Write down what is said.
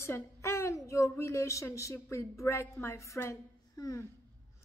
And your relationship will break, my friend.